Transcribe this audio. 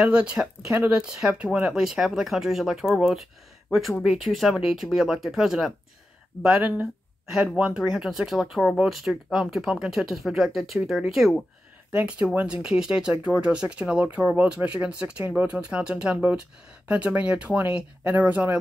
Candidates have to win at least half of the country's electoral votes, which would be 270 to be elected president. Biden had won 306 electoral votes to Pumpkin Tits' projected 232, thanks to wins in key states like Georgia, 16 electoral votes, Michigan, 16 votes, Wisconsin, 10 votes, Pennsylvania, 20, and Arizona,